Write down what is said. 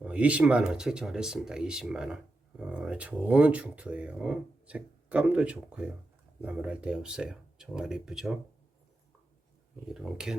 20만원 책정을 했습니다. 20만원. 좋은 중투예요. 색감도 좋고요. 나무랄 데 없어요. 정말 예쁘죠? 이렇게.